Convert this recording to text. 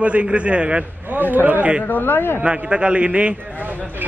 Bahasa Inggrisnya ya kan. Oke. Nah, kita kali ini.